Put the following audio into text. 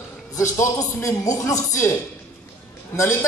Защото сме мухлювци. Нали?